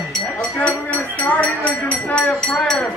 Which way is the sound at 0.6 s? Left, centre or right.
Left.